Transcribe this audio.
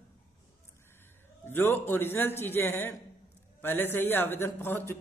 जो ओरिजिनल चीजें हैं, पहले से ही आवेदन पहुंच चुके।